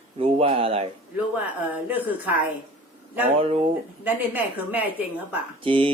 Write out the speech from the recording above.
รู้ว่าอะไร รู้ว่าเออเรื่องคือใคร อ๋อรู้ แล้วนี่แม่คือแม่จริงหรือเปล่า จริง